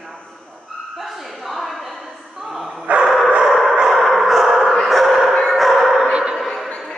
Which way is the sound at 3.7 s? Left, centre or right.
Centre.